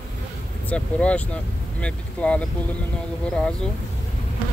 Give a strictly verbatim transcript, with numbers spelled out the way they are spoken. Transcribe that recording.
Це порожньо ми підклали були минулого разу.